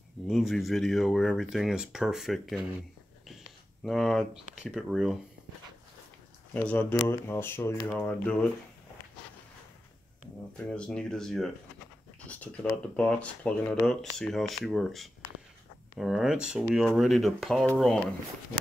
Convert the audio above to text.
Movie video where everything is perfect and nah, keep it real. As I do it, and I'll show you how I do it. Nothing is neat as yet. Just took it out the box, plugging it up, see how she works. All right, so we are ready to power on.